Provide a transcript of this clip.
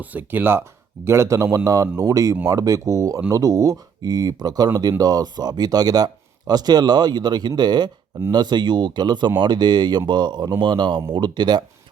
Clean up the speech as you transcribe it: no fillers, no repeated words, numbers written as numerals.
ಸಿಕ್ಕಿಲ್ಲ. ಗೆಳೆತನವನ್ನು ನೋಡಿ ಮಾಡಬೇಕು ಅನ್ನೋದು ಈ ಪ್ರಕರಣದಿಂದ ಸಾಬೀತಾಗಿದೆ. ಅಷ್ಟೇ ಅಲ್ಲ, ಇದರ ಹಿಂದೆ ನಸೆಯು ಕೆಲಸ ಮಾಡಿದೆ ಎಂಬ ಅನುಮಾನ ಮೂಡುತ್ತಿದೆ.